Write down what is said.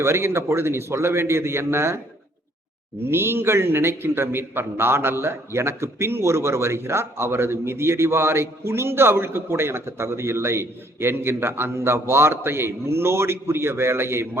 வருகின்ற பொழுது நீ சொல்ல வேண்டியது என்ன? நீங்கள் நினைக்கின்ற மீட்பர் நான் அல்ல, எனக்கு பின் ஒருவர் வருகிறார், அவரது மிதியடிவாரை குனிந்து அவிழ்க்க கூட எனக்கு தகுதி இல்லை என்கின்ற அந்த வார்த்தையை, முன்னோடிக்குரிய வேலையை.